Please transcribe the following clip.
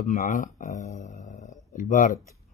مع البارد.